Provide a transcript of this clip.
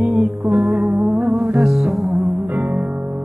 Mi corazón.